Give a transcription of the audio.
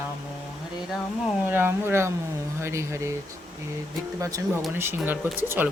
রাম হরে রাম রাম রাম হরে হরে। দেখতে পাচ্ছ আমি ভগবানের শৃঙ্গার করছি। চলো।